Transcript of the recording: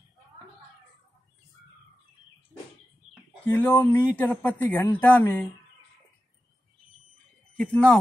Kilometre प्रति घंटा में कितना?